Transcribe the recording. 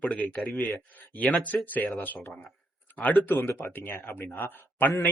படுகை கருவியை இணைச்சு செய்யறதா சொல்றாங்க. அடுத்து வந்து பாத்தீங்க அப்படின்னா பண்ணை.